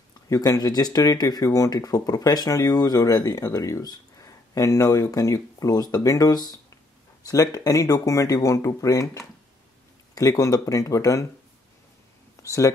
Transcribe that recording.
You can register it if you want it for professional use or any other use. And now you can close the windows. Select any document you want to print. Click on the print button. Select